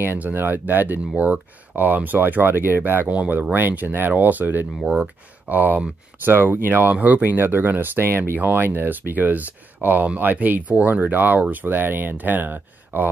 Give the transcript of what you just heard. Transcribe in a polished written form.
And then that didn't work. So I tried to get it back on with a wrench, and that also didn't work. So, you know, I'm hoping that they're going to stand behind this because I paid $400 for that antenna.